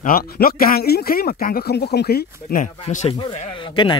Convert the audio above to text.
Đó, nó càng yếm khí mà càng có không có không khí. Nè, nó xì. Cái này.